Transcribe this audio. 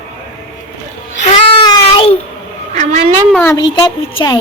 High, আমার নাম অমৃতা কুচাই।